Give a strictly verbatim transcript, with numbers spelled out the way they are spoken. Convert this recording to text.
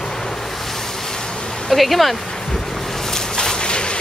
Okay, come on.